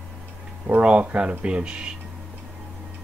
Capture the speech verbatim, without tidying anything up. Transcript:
We're all kind of being sh-